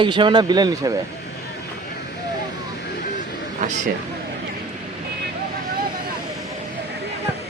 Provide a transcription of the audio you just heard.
হিসাবে না ভিলেন হিসাবে আসে।